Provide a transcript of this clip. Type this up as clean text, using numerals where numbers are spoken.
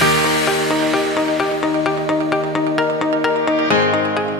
(no speech)